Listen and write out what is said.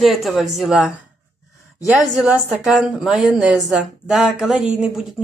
Для этого взяла. Я взяла стакан майонеза. Да, калорийный будет.